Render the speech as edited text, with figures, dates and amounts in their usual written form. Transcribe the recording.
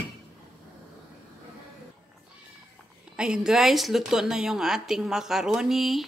Ayan guys, luto na yung ating macaroni.